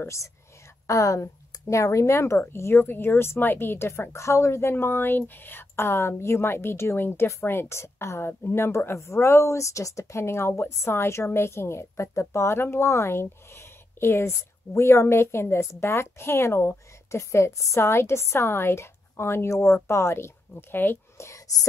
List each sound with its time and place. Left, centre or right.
0.0 s a woman's voice: left
0.8 s a woman's voice: left